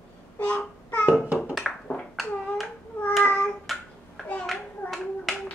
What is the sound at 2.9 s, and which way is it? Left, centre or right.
Child singing, left.